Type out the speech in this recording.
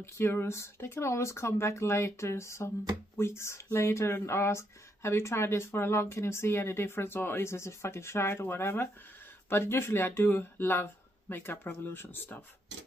Curious, they can always come back later, some weeks later, and ask, have you tried this for a long, can you see any difference, or is this fucking shite or whatever. But usually I do love Makeup Revolution stuff.